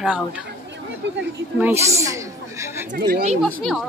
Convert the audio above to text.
Crowd. Nice.